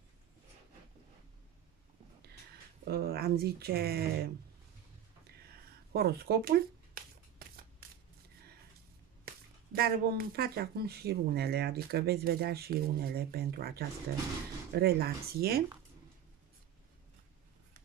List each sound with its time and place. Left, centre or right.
2.8 s speech: right
5.9 s a sound: right
9.7 s speech: right